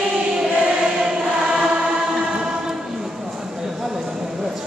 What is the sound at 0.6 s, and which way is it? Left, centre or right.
Choir, centre.